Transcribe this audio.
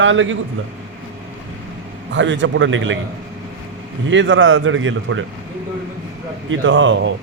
आलं की गुतलं, हवेच्या पुढं निघलं की हे जरा जड गेलं थोडं इथं. हो हो.